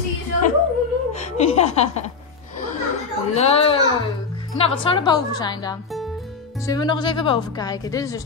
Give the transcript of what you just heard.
Ja. Leuk. Nou, wat zou er boven zijn dan? Zullen we nog eens even boven kijken? Dit is dus